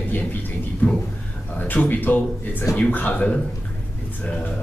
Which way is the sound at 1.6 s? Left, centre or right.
Left.